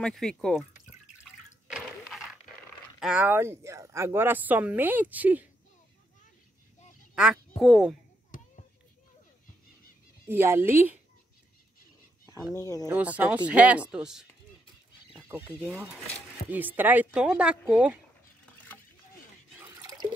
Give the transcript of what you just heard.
Como é que ficou? Olha, agora somente a cor. E ali Amiga, são os restos. Extrai toda a cor.